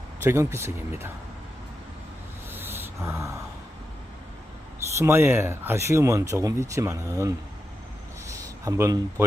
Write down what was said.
적용비석입니다. 수마의 아쉬움은 조금 있지만은 한번.